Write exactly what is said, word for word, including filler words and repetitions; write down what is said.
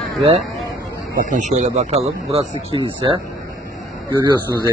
Ve bakın şöyle bakalım. Burası kilise. Görüyorsunuz.